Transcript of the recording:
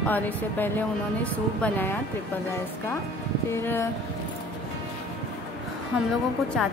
और इससे पहले उन्होंने सूप बनाया ट्रिपल राइस का। फिर हम लोगों को।